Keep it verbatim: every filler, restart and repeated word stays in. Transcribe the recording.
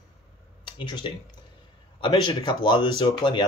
Interesting. I measured a couple others. There were plenty